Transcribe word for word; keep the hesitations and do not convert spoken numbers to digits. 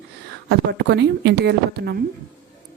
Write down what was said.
అది పట్టుకొని ఇంటికి వెళ్ళిపోతున్నాము.